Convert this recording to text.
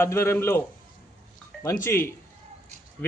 ఆధ్వర్యంలో మంచి.